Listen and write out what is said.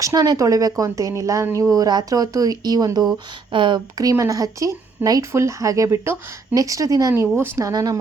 ತಕ್ಷಣವೇ ತೊಳಿಬೇಕು ಅಂತೇನಿಲ್ಲ. ನೀವು ರಾತ್ರಿ ಹೊತ್ತು ಈ ಒಂದು ಕ್ರೀಮನ್ನು ಹಚ್ಚಿ ನೈಟ್ ಫುಲ್ ಹಾಗೆ ಬಿಟ್ಟು ನೆಕ್ಸ್ಟ್ ದಿನ ನೀವು ಸ್ನಾನನ.